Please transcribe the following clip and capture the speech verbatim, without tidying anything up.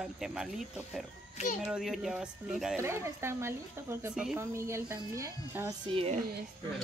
Malito, pero primero Dios ya va a salir adelante. Los tres están malitos porque ¿Sí? Papá Miguel también. Así es. Y este,